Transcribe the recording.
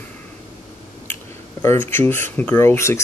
Earth Juice, grow 6.